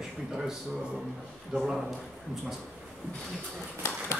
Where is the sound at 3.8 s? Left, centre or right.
Left.